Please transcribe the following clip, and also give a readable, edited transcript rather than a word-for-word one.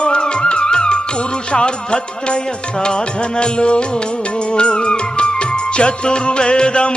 పురుషార్థత్రయ సాధనలో చతుర్వేదము.